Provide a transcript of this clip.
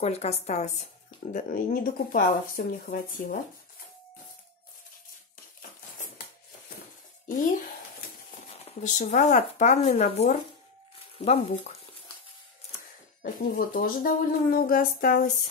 Сколько осталось. Не докупала, все мне хватило. И вышивала от Панны набор бамбук. От него тоже довольно много осталось.